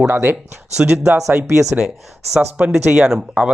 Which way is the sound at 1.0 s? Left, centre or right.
Right.